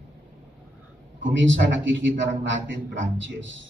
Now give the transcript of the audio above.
Kuminsan nakikita lang natin branches.